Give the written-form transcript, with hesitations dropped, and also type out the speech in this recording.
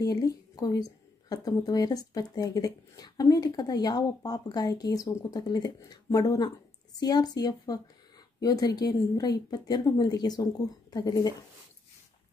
COVID-19 virus ಪತ್ತೆಯಾಗಿದೆ. ಅಮೆರಿಕದ ಯಾವ ಪಾಪ್ ಗಾಯಕಿಗೆ ಸೋಂಕು ತಗುಲಿದೆ? ಮಡೋನಾ. CRPF ಯೋಧರಿಗೆ 122 ಮಂದಿಗೆ ಸೋಂಕು ತಗುಲಿದೆ.